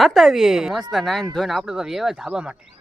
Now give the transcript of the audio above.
આવીએ. મસ્ત નાઈન ધોઈને આપણે તો વ્યવહાર ધાબા માટે.